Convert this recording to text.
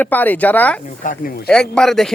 পারে যারা একবারে দেখেন।